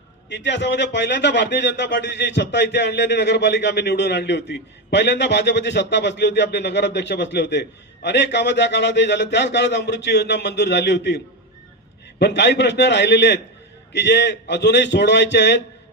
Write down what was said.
इतिहासामध्ये पहिल्यांदा भारतीय जनता पार्टीची सत्ता इथे आणली आणि नगरपालिका आम्ही निवडून आणली होती. पहिल्यांदा भाजपची सत्ता बसली होती, आपले नगराध्यक्ष बसले होते. अनेक कामं त्या काळातही झाले. त्याच काळात अमृतची योजना मंजूर झाली होती. पण काही प्रश्न राहिलेले आहेत की जे अजूनही सोडवायचे आहेत.